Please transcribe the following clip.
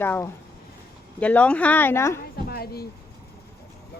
ก่า อย่าร้องไห้นะ สบายดี